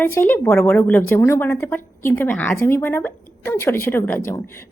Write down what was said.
চাইলে বড় বড় গোলাপ জামুনও বানাতে পারেন, কিন্তু আজ আমি বানাবো একদম ছোটো ছোটো গোলাপ জামুন।